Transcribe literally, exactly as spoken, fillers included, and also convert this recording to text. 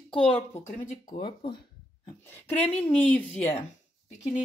Corpo, creme de corpo. Creme Nivea, pequenininho.